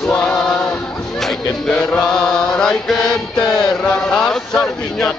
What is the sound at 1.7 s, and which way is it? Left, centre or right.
Mantra, centre.